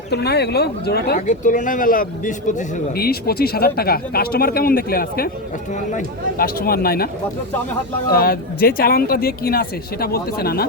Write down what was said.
তুলনায় এগুলো জোড়াটা? আগের তুলনায় মেলা 20-25 হাজার। 20-25 হাজার টাকা। কাস্টমার কেমন দেখলেন আজকে? কাস্টমার নাই। কাস্টমার নাই না? যে চালানটা দিয়ে কিনা আছে সেটা বলতেছে না, না?